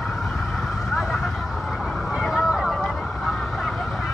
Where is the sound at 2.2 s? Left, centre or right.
Centre.